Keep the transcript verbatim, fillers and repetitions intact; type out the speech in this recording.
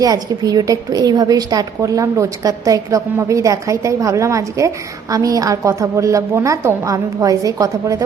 আজকে ভিডিওটা একটু এইভাবেই স্টার্ট করলাম, রোজকার তো একরকমভাবেই দেখাই, তাই ভাবলাম আজকে আমি আর কথা বলবো না, তো আমি ভয়েসেই কথা বলে দেবো।